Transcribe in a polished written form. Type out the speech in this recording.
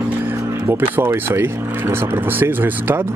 Bom, pessoal, é isso aí. Vou mostrar pra vocês o resultado.